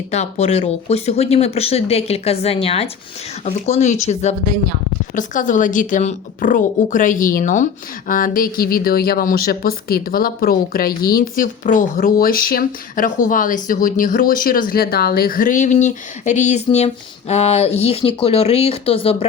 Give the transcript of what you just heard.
Та пори року. Сьогодні ми пройшли декілька занять, виконуючи завдання. Розказувала дітям про Україну. Деякі відео я вам уже поскидувала про українців, про гроші. Рахували сьогодні гроші, розглядали гривні різні, їхні кольори, хто зображений.